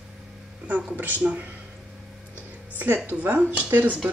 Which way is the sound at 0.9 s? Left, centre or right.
Right.